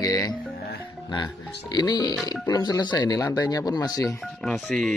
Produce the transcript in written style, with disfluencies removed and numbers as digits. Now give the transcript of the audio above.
Nah, ini belum selesai, ini lantainya pun masih.